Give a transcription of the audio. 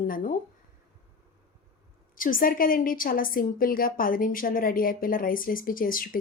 ఉన్నాను. చూసారు కదండి, చాలా సింపుల్గా 10 నిమిషాల్లో రెడీ అయిపోయేలా రైస్ రెసిపీ చేసి.